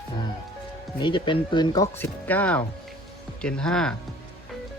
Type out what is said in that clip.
นี้จะเป็นปืนก๊อก 19 Gen 5